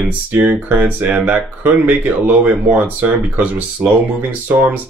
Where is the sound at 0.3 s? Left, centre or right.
Right.